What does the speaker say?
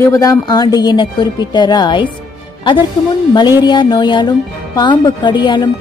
20ஆம் ஆண்டு என குறிப்பிட்ட ராய்ஸ், அதற்கு முன் மலேரியா நோயாலும் பாம்பு கடியாலும்